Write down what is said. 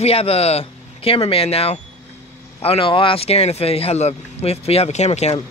We have a cameraman now. I don't know. I'll ask Aaron if we have a camera cam.